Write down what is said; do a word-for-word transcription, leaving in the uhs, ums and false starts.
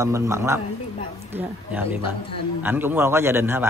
Minh mẫn lắm. Dạ. Dạ bị bệnh. Ảnh cũng đâu có gia đình hả bà?